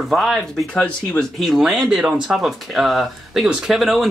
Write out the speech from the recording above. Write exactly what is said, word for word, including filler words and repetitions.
Survived because he was he landed on top of, uh, I think it was Kevin Owens.